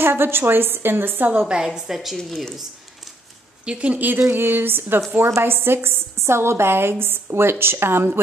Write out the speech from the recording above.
Have a choice in the cello bags that you use. You can either use the 4x6 cello bags, which